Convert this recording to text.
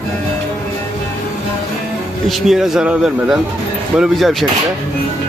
Hiçbir yere zarar vermeden böyle güzel bir şekilde.